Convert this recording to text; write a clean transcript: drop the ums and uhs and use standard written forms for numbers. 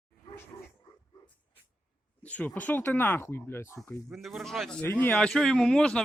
Що, пошел ты нахуй, блядь, сука. Ви не виражайтеся. Ні, а що йому можна?